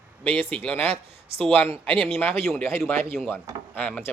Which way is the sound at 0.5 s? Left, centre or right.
Centre.